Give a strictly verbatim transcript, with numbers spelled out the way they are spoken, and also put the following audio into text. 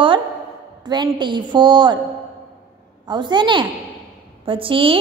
Twenty four આવશે ને? પછી.